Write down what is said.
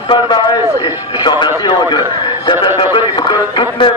Palmarès, et je remercie donc certaines personnes, il faut tout de même.